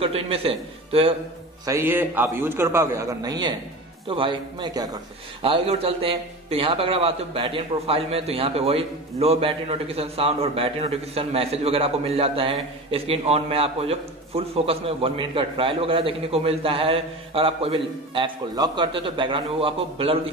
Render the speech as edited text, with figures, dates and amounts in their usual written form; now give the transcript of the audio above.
करते हो इनमें से तो सही है, आप यूज कर पाओगे, अगर नहीं है तो भाई मैं क्या कर सकता हूँ। आगे की ओर चलते हैं। तो यहाँ पे अगर आप आते हो battery and profile में, तो यहाँ पे वही लो battery notification sound और battery notification message वगैरह आपको मिल जाता है। स्क्रीन ऑन में आपको जो फुल फोकस में 1 मिनट का ट्रायल वगैरह देखने को मिलता है। और आप कोई भी ऐप को लॉक करते हो तो बैकग्राउंड में वो आपको ब्लर।